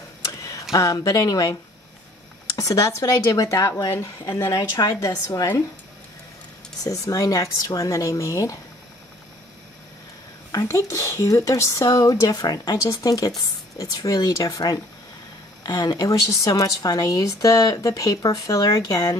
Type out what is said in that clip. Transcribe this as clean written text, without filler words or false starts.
But anyway, so that's what I did with that one. And then I tried this one. This is my next one that I made. Aren't they cute? They're so different. I just think it's really different. And it was just so much fun. I used the paper filler again.